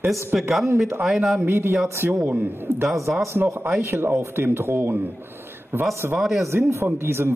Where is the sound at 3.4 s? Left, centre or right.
Right.